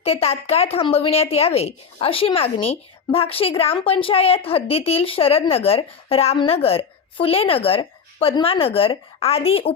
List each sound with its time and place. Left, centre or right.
0.0 s speech: left